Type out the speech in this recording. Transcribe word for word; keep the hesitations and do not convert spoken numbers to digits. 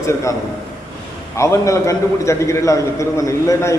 வச்சிருக்காங்க. அவங்களை கண்டுபிடிச்சி அடிக்கிறதுல அவங்க திருந்தணும். இல்லைன்னா.